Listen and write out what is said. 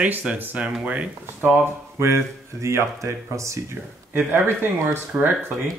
Asus ZEMWAY, start with the update procedure. If everything works correctly,